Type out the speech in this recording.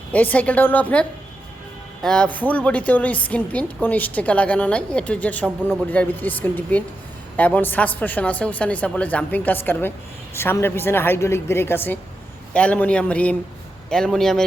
এই সাইকেলটা হলো আপনার ফুল বডিতে হলো স্ক্রিন প্রিন্ট, কোনো স্টিকার লাগানো নাই, A to Z সম্পূর্ণ বডিটার ভিতরে স্ক্রিন প্রিন্ট এবং সাসপেনশন আছে, উঁচা নিচা বলে জাম্পিং কাজ করবে। সামনে পিছনে হাইড্রোলিক ব্রেক আছে, অ্যালুমিনিয়াম রিম, অ্যালুমিনিয়ামের।